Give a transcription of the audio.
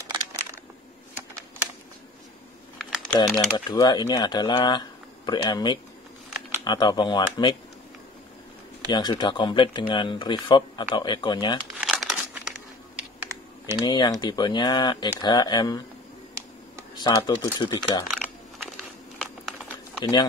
Dan yang kedua ini adalah preamp mic atau penguat mic yang sudah komplit dengan reverb atau echo-nya. Ini yang tipenya XHM173. Ini yang